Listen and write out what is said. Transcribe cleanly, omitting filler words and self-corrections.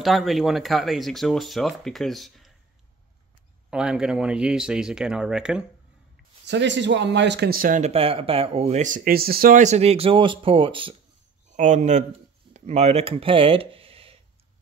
I don't really want to cut these exhausts off because I am going to want to use these again, I reckon. So this is what I'm most concerned about all this, is the size of the exhaust ports on the motor compared.